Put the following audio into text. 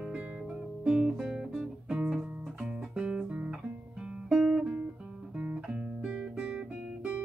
(no speech)